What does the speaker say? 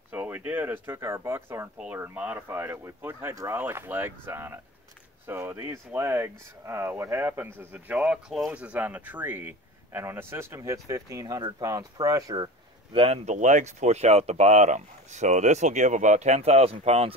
So what we did is took our buckthorn puller and modified it. We put hydraulic legs on it. So these legs, what happens is the jaw closes on the tree, and when the system hits 1,500 pounds pressure, then the legs push out the bottom. So this will give about 10,000 pounds.